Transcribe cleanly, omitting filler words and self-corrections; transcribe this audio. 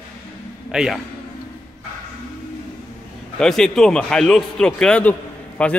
Aí, ó. Então é isso aí, turma. Hilux trocando, fazendo.